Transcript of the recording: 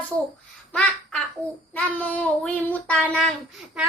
สุ มะอะอุนะโมวิมุตตานัง นะ